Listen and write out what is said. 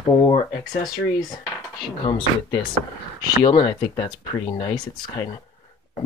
For accessories, she comes with this shield, and I think that's pretty nice. It's kind of